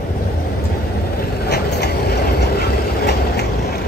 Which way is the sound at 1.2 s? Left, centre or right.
Left.